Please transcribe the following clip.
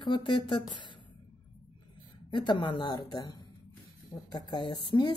Вот этот, это Монарда. Вот такая смесь.